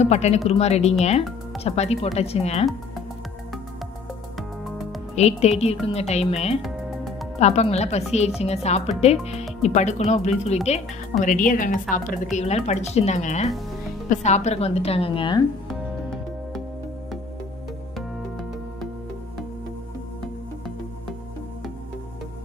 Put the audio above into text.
பட்டாணி குருமா ரெடிங்க. சப்பாத்தி போட்டாச்சுங்க. 8:30 இருக்குங்க டைமு. பாப்பாங்க நல்லா பசி ஆயிடுச்சுங்க. சாப்பிட்டு நீ படுக்கணும் அப்படின்னு சொல்லிட்டு அவங்க ரெடியாக இருக்காங்க சாப்பிட்றதுக்கு. இவ்வளோ நேரம் படிச்சுட்டு இருந்தாங்க, இப்போ சாப்பிட்றதுக்கு வந்துட்டாங்கங்க.